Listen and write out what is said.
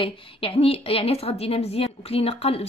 يعني تغدينا مزيان وكلينا قل.